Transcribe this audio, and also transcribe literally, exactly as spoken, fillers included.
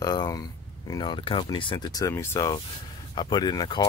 Um, you know, the company sent it to me, so I put it in the car.